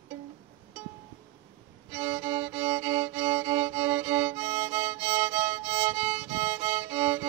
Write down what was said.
(no speech)